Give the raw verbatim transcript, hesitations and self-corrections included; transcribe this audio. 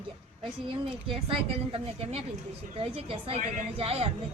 ગયા. પછી એમને કે સહી કરીને તમને કે મેકલી દઈશું, તો હજી કે સહી કરીને હજી આવ્યા જ નથી.